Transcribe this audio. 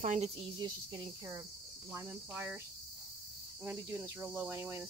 Find it's easiest just getting a pair of lineman pliers. I'm going to be doing this real low anyway in the